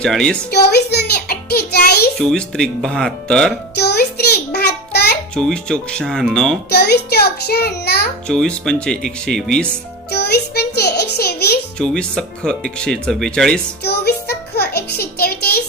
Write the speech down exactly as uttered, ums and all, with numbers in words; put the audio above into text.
चाळीस. चोवीस दोन्ही अठ्ठेचाळीस. चोवीस त्रिक बहात्तर. चोवीस त्रिक बहात्तर. चोवीस चौक शहाण्णव. चोवीस चौक शहाण्णव. चोवीस पंचे एकशे वीस. चोवीस पंचे एकशे वीस. चोवीस सख्ख एकशे चव्वेचाळीस. चोवीस सख्ख एकशे चव्वेचाळीस.